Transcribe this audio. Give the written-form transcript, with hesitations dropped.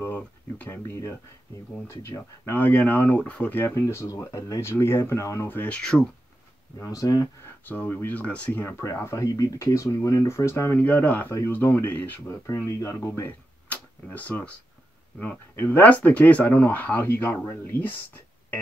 Love, you can't be there, and you going to jail. Now, again, I don't know what the fuck happened. This is what allegedly happened. I don't know if that's true. You know what I'm saying? So we just got to sit here and pray. I thought he beat the case when he went in the first time and he got out. I thought he was done with the issue, but apparently he got to go back. And it sucks. You know, if that's the case, I don't know how he got released.